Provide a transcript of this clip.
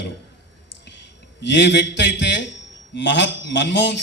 ఏ వ్యక్తి అయితే మన్మోహన్.